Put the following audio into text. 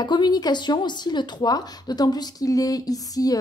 La communication aussi, le 3, d'autant plus qu'il est ici